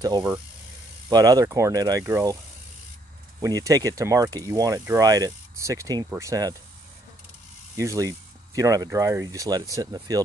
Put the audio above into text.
Over. But other corn that I grow, when you take it to market, you want it dried at 16%. Usually, if you don't have a dryer, you just let it sit in the field.